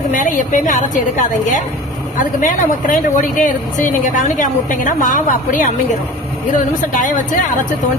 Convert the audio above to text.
மேலே எப்பயுமே அரைச்சி எடுக்காதீங்க. அதுக்கு மேலே நம்ம கிரைண்டர் ஓடிக்கிட்டே இருந்துச்சு, நீங்கள் கவனிக்காம விட்டீங்கன்னா மாவு அப்படியே அம்மிங்கிரும். 20 நிமிஷம் டைம் வச்சு அரைச்சி தோண்டி.